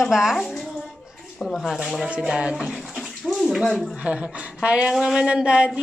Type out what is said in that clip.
Ba? Kung maharang naman si Daddy. Oo naman. Harang naman ng Daddy.